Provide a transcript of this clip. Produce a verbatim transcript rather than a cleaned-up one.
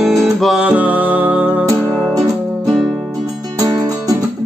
Bana.